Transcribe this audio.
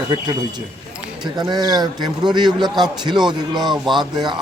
Affected হয়েছে। সেখানে temporary ওগুলো কাজ ছিল যেগুলো বাদ।